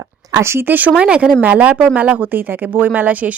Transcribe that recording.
আর শীতের সময় না এখানে মেলার পর মেলা হতেই থাকে, বই মেলা শেষ।